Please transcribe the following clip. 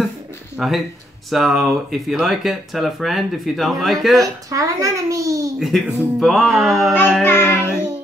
Right? So if you like it, tell a friend. If you don't like it, tell an enemy. Bye. Bye bye.